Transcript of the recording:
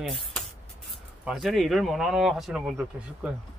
완전히 일을 못하노 하시는 분들 계실 거예요.